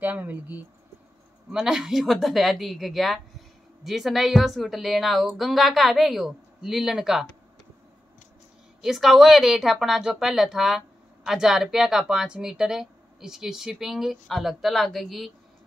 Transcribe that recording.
में मिल गई। मन्ने यो धरया दिख गया, जिसने यो सूट लेना हो, गंगा का है बे यो, लीलन का। इसका वो रेट है अपना जो पहले था, 1000 रुपया का 5 मीटर है। इसकी शिपिंग अलग तै लागेगी।